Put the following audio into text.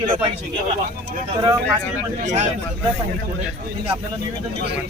केलं पाहिजे. तर मागील मंत्री साहेबांनी सुद्धा सांगितलेलं आहे, त्यांनी आपल्याला निवेदन दिलं.